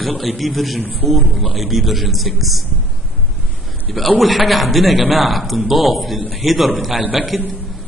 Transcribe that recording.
IP version 4 ولا IP version 6؟ يبقى أول حاجة عندنا يا جماعة بتنضاف لل header بتاع ال packet.